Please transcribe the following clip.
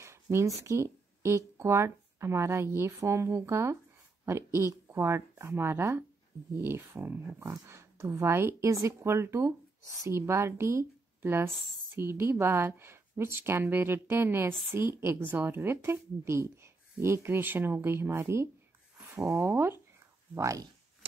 Means कि एक quad हमारा ये फॉर्म होगा और एक क्वाड हमारा ये फॉर्म होगा। तो y is equal to C bar D plus C D bar, which can be written as C XOR with D। ये इक्वेशन हो गई हमारी फॉर y।